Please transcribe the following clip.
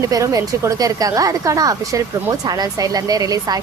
பேரும் என்ட்ரி கொடுக்க இருக்காங்க. அதுக்கான official promo channel சைட்ல இருந்தே ரிலீஸ்.